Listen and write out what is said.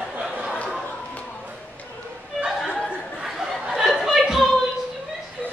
That's my college tuition.